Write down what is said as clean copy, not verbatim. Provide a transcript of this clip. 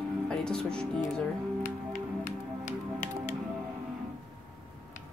I need to switch the user.